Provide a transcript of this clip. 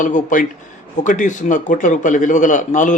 4.10 కోట్ల రూపాయల విలువగల 4.